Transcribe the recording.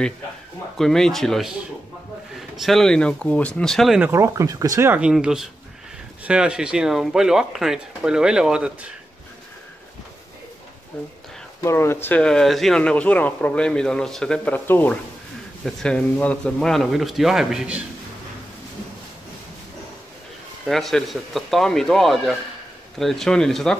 Kui Meiji loss. Seal oli nagu rohkem sihuke sõjakindlus. See asi, siin on palju aknaid, palju väljavaadet. Ma arvan, et siin on nagu suuremad probleemid olnud see temperatuur. Et see on, vaadata, maja nagu ilusti jahe püsiks. Jah, sellised tatami toad ja traditsioonilised.